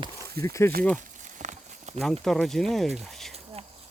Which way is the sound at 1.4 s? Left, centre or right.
Right.